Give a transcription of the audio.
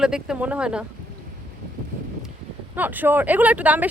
দেখতে মনে হয় না, not sure. এগুলো একটু দাম বেশি।